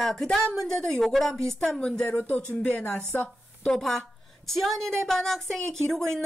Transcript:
그 다음 문제도 요거랑 비슷한 문제로 또 준비해놨어. 또 봐. 지연이네 반 학생이 기르고 있는